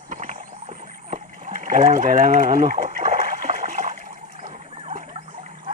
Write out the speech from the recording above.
Kailangan ano.